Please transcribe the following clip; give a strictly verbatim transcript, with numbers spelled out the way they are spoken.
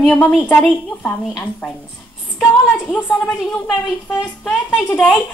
Your mummy, daddy, your family and friends. Scarlett, you're celebrating your very first birthday today.